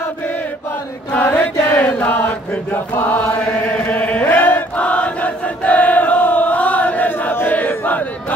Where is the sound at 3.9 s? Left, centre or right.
Left.